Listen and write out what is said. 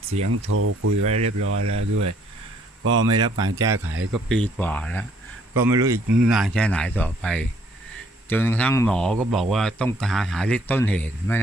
เสียงโทรคุยไว้เรียบร้อยแล้วด้วย ก็ไม่รับการแก้ไขก็ปีกว่าแล้ว ก็ไม่รู้อีกนานแค่ไหนต่อไป จนกระทั่งหมอก็บอกว่าต้องหาที่ต้นเหตุไม่